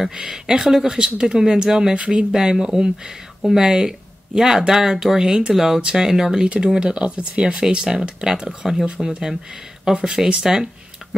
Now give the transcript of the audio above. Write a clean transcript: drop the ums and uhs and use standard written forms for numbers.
En gelukkig is op dit moment wel mijn vriend bij me om mij, ja, daar doorheen te loodsen. En normaliter doen we dat altijd via FaceTime, want ik praat ook gewoon heel veel met hem over FaceTime.